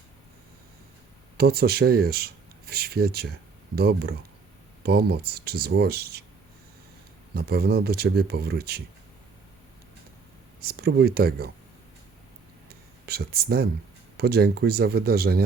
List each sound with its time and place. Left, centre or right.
1.4 s speech: right
7.3 s speech: right
10.6 s speech: right
12.6 s a sound: right
14.2 s speech: right